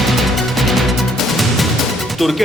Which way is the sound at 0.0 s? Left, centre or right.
Centre.